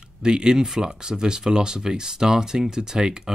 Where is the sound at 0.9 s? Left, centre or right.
Centre.